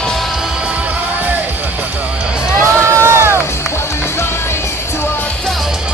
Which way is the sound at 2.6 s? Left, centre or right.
Right.